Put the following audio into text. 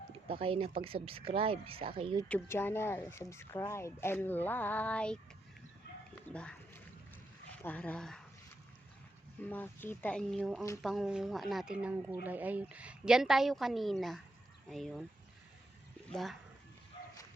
Di pa kayo napag-subscribe sa aking YouTube channel, subscribe and like. Diba? Para makita nyo ang pangunguha natin ng gulay. Ayun. Diyan tayo kanina. Ayun. Diba?